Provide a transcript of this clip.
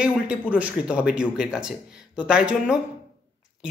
উল্টে পুরস্কৃত হবে ডিউকের কাছে। তো তাই জন্য।